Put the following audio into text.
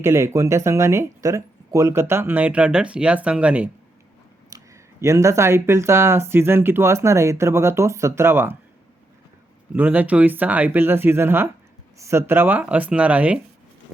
केले आहे. कोणत्या संघाने? तर कोलकाता नाईट रायडर्स या संघाने. यंदाचा IPLचा सीझन कितवा असणार आहे? तर बघा, तो 17वा. 2024चा IPLचा सीझन हा 17वा असणार आहे.